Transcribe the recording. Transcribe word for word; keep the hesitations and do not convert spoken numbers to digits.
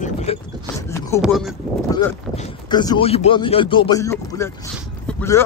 Блядь, ебаный, блядь, козел ебаный, я долбоёб, блядь, бля.